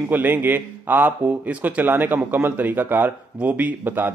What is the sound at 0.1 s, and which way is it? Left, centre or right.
Speech, right.